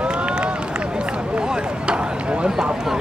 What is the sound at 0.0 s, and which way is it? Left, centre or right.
Run, right.